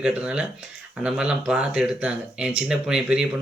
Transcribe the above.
கட்டுறதுனால அந்த மாதிரிலாம் பார்த்து எடுத்தாங்க. என் சின்ன பொண்ணு, என் பெரிய பொண்ணு.